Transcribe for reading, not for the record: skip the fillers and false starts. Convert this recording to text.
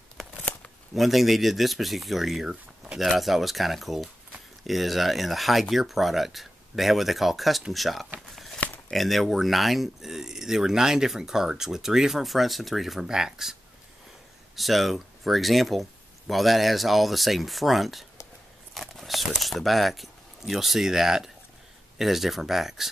One thing they did this particular year that I thought was kind of cool is in the HiGear product, they have what they call custom shop. And there were nine different cards with three different fronts and three different backs. So, for example, while that has all the same front, let's switch the back, you'll see that it has different backs.